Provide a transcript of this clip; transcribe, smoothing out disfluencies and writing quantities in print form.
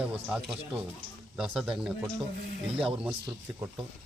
ಸಾಕಷ್ಟು ದವಸ ಧಾನ್ಯ ಕೊಟ್ಟು ಇಲ್ಲಿ ಅವ್ರ ಮನಸ್ಸು ತೃಪ್ತಿ ಕೊಟ್ಟು.